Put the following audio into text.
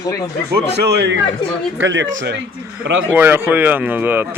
Вот целая коллекция. Ой, охуенно, да.